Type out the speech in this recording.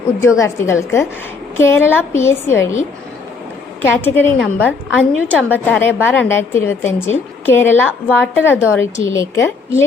ഉദ്യോഗാർത്ഥികൾക്ക് കേരള PSC വഴി category number 556/2025-ൽ Kerala water അതോറിറ്റിയിലേക്ക്.